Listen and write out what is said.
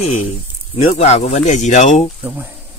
Thì nước vào có vấn đề gì đâu. Đúng rồi.